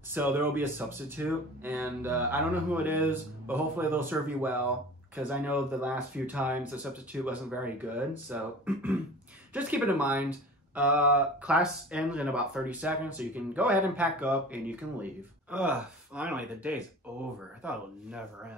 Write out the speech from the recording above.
So there will be a substitute, and I don't know who it is, but hopefully they'll serve you well, because I know the last few times the substitute wasn't very good, so just keep it in mind. Class ends in about 30 seconds, so you can go ahead and pack up and you can leave. Ugh, finally, the day's over. I thought it would never end.